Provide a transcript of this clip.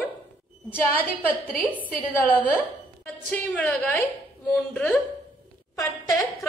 ஜாதிபத்திரி சிறிதளவு, பச்சை மிளகாய் 3, பட்டை.